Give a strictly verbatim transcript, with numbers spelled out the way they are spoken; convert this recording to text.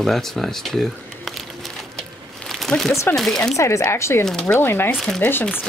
Well, that's nice too. Look, this one on the inside is actually in really nice condition still.